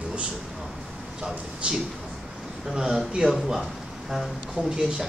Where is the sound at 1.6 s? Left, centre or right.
Right.